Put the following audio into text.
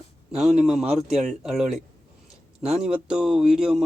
ನಾನು ನಿಮ್ಮ ಮಾರುತಿ ಅಳ್ಳೋಳಿ. ನಾನಿವತ್ತು ವಿಡಿಯೋ.